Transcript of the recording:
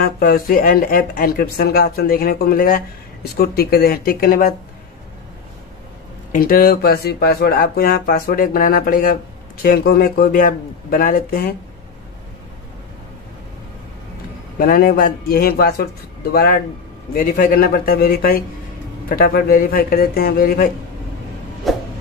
Privacy and app encryption का option देखने को मिलेगा, इसको टिक कर दें। टिक करने के बाद इंटर पासवर्ड, आपको यहाँ पासवर्ड एक बनाना पड़ेगा, 6 अंकों में कोई भी आप बना लेते हैं। बनाने के बाद यही पासवर्ड दोबारा वेरीफाई करना पड़ता है। वेरीफाई फटाफट वेरीफाई कर देते हैं। वेरीफाई।